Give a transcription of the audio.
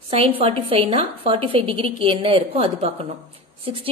Sin 45னா 45 டிகிரிக்கு என்ன இருக்கோ அது பார்க்கணும். 60.